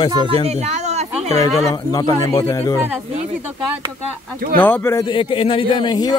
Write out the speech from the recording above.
Eso, siente. Creo que no, también vos tenés duro. Así, si toca, toca aquí. No, pero es nariz de Mengíbar.